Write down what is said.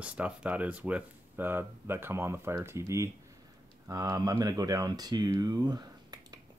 Stuff that is with that come on the Fire TV. I'm going to go down to